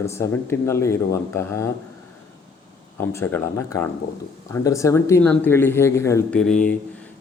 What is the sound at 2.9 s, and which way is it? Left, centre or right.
Speech, centre.